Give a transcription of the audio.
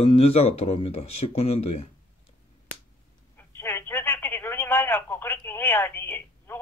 여자가 들어옵니다. 19년도에. 저들끼리 눈이 맞았고 그렇게 해야지.